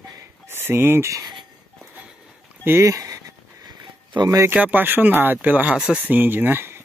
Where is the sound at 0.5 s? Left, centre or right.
Right.